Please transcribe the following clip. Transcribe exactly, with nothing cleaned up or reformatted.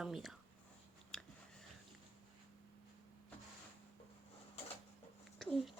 합니다. 좀.